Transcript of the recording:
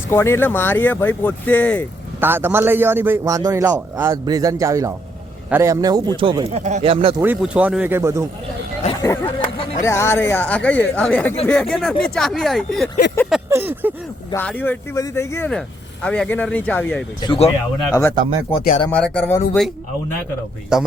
કોની એટલે મારી એ ભાઈ પોતે. તમારે લઈ જવાની ભાઈ, વાંધો નહીં. લાવો આ બ્રેઝાની ચાવી લાવો. અરે એમને હું પૂછો ભાઈ, એમને થોડી પૂછવાનું એ કઈ બધું. અરે આ રે, આ કઈ આ વેગેનરની ચાવી આવી. ગાડીઓ એટલી બધી થઈ ગઈ ને, આ વેગેનરની ચાવી આવી ભાઈ. શું કહો? આવું ના હવે તમે કહો ત્યારે મારે કરવાનું ભાઈ. આવું ના કરો ભાઈ. તમે.